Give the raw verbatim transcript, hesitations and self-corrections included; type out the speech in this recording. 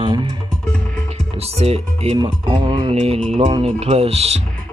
To stay in my only lonely place.